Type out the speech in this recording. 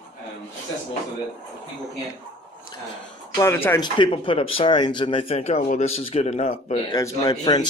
Accessible so that people can't. A lot of times people put up signs and they think, oh, well, this is good enough. But as my friend